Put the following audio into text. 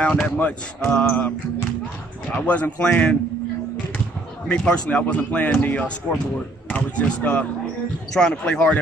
That much. I wasn't playing, me personally, I wasn't playing the scoreboard. I was just trying to play hard.